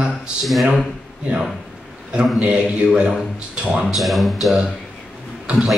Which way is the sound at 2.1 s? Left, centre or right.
Right.